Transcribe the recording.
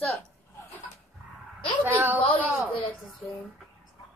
Up. I don't think Baldi's good at this game.